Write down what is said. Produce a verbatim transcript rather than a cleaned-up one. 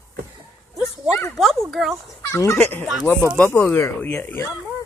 This wubble bubble girl. Wubble bubble girl, yeah, yeah.